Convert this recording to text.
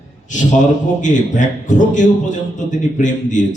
সর্পকে, ব্যাঘ্রকেও পর্যন্ত তিনি প্রেম দিয়েছেন।